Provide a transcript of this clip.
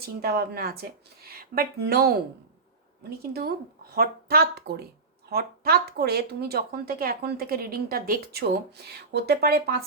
চিন্তাভাবনা আছে, but no, উনি কিন্তু হঠাৎ করে তুমি যখন থেকে এখন থেকে রিডিংটা দেখছো, হতে পারে 5।